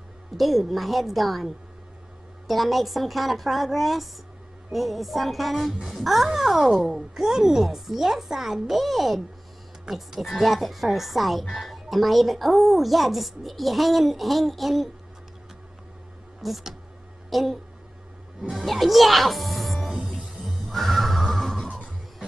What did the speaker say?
Dude, my head's gone. Did I make some kind of progress? Some kind of... Oh, goodness. Yes, I did. It's death at first sight. Am I even... Oh, yeah, just... You hang in... Just... In... Yes!